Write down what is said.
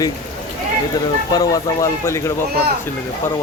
हे तर परवाचा माल पलीकडे बापरा शिल्लक आहे. परवा.